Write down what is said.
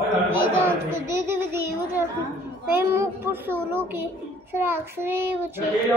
वेदांत देवदेव च वैमुखपुरुषो लोके सराक्षरेव च।